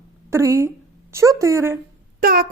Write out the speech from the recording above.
3, 4. Так.